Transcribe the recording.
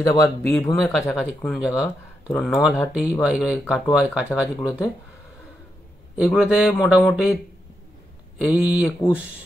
মুর্শিদাবাদ, বীরভূমের কাছাকাছি কোন জায়গা, ধরুন নলহাটি বা এগুলো কাটোয়া, এই কাছাকাছিগুলোতে, এগুলোতে মোটামুটি এই 21।